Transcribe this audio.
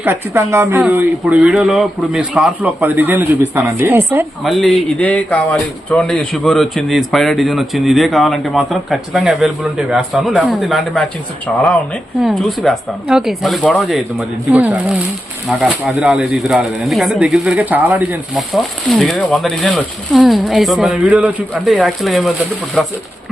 ఖచ్చితంగా మీరు ఇప్పుడు వీడియోలో ఇప్పుడు మీ స్కార్ఫ్ లో ఒక 10 డిజైన్లు చూపిస్తానండి. Yes sir. మళ్ళీ ఇదే కావాలి చూడండి, షిబోరి వచ్చింది, స్పైడర్ డిజైన్ వచ్చింది, ఇదే కావాలంటే మాత్రం ఖచ్చితంగా అవైలబుల్ ఉంటే వేస్తాను. లేకపోతే ఇలాంటి మ్యాచింగ్స్ చాలా ఉన్నాయి, చూసి వేస్తాను. Okay sir. మళ్ళీ గొడవ చేయొద్దు మరి ఇంటికి వచ్చాక, నాకు అది రాలేదు ఇది రాలేదు అని. ఎందుకంటే దగ్గర దగ్గర చాలా డిజైన్స్, మొత్తం దగ్గర దగ్గర 100 డిజైన్లు వచ్చినాయి. సో మన వీడియోలో అంటే యాక్చువల్గా ఏమవుతుందంటే ఇప్పుడు డ్రెస్.